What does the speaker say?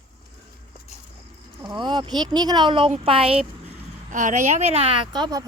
โอ้พริกนี่เราลงไป ระยะเวลาก็พ